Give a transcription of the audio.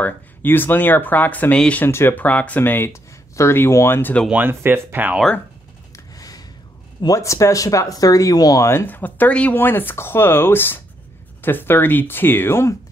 Use linear approximation to approximate 31 to the 1/5 power. What's special about 31? Well, 31 is close to 32.